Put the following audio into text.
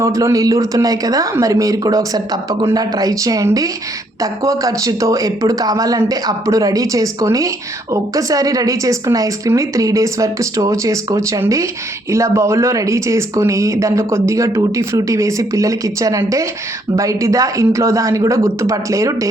నోట్లో నీళ్ళూరుతున్నాయి కదా, మరి మీరు కూడా ఒకసారి తప్పకుండా ట్రై చేయండి. తక్కువ ఖర్చుతో ఎప్పుడు కావాలంటే అప్పుడు రెడీ చేసుకొని ఒక్కసారి రెడీ చేసుకున్న ఐస్ క్రీమ్ని 3 డేస్ వరకు స్టోర్ చేసుకోవచ్చండి. ఇలా బౌల్లో రెడీ చేసుకొని దాంట్లో కొద్దిగా టూటీ ఫ్రూటీ వేసి పిల్లలకి ఇచ్చారంటే బయటిదా ఇంట్లోదా అని కూడా గుర్తుపట్టలేరు.